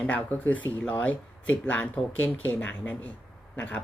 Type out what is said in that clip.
ดาวก็คือ 410 ล้านโทเค็น K9 นั่นเองนะครับ